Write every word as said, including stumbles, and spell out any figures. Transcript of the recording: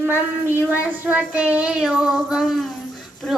इमं विवस्वते योगं.